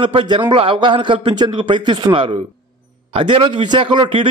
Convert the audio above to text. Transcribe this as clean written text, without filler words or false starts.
జనంలో అవగాహన కల్పించేందుకు ప్రయత్నిస్తున్నారు. అదే రోజు విశాఖలో టీడీపీ.